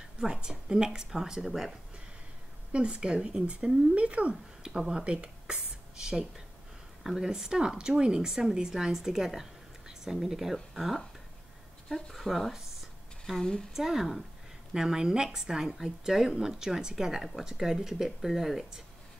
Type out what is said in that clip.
Right, the next part of the web. We're going to go into the middle of our big X shape, and we're going to start joining some of these lines together. So I'm going to go up, across and down. Now my next line, I don't want to join it together. I've got to go a little bit below it.